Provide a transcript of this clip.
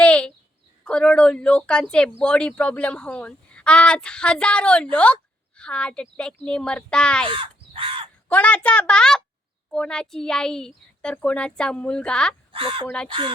करोडो लोकांचे body problem होऊन आज हजारो लोक हार्ट अटॅकने मरतायत. कोणाचा बाप, कोणाची आई, तर कोणाचा मुलगा व कोणाची.